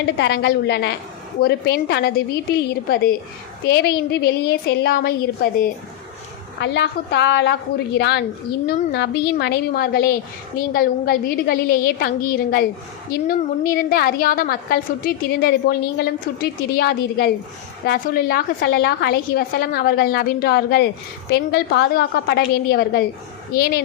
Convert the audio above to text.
இரண்டு தரங்கள் உள்ளன. ஒரு பெண் தனது வீட்டில் இருப்பது, தேவையின்றி வெளியே செல்லாமல் இருப்பது. அல்லாஹு தஆலா கூறுகிறான், இன்னும் நபியின் மனைவிமார்களே, நீங்கள் உங்கள் வீடுகளிலேயே தங்கியிருங்கள். இன்னும் முன்னிருந்த அறியாத மக்கள் சுற்றித் திரிந்தது போல் நீங்களும் சுற்றித் திரியாதீர்கள். ரசூலுல்லாஹி ஸல்லல்லாஹு அலைஹி வஸல்லம் அவர்கள் நவின்றார்கள், பெண்கள் பாதுகாக்கப்பட வேண்டியவர்கள்.